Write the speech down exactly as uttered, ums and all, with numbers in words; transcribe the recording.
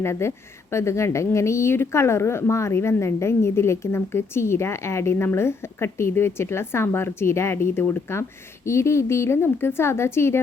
അപ്പോൾ ഇത് കണ്ട, ഇങ്ങനെ ഈ ഒരു കളറ് മാറി വന്നിട്ടുണ്ട്. ഇനി ഇതിലേക്ക് നമുക്ക് ചീര ആഡ് ചെയ്ത്, നമ്മൾ കട്ട് ചെയ്ത് വെച്ചിട്ടുള്ള സാമ്പാർ ചീര ആഡ് ചെയ്ത് കൊടുക്കാം. ഈ രീതിയിൽ നമുക്ക് സാധാ ചീര.